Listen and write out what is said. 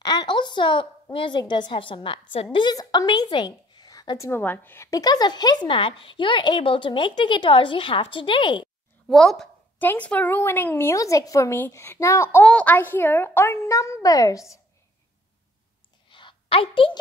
And also, music does have some math, so this is amazing. Let's move on. Because of his math, you're able to make the guitars you have today. Welp, thanks for ruining music for me. Now all I hear are numbers. I think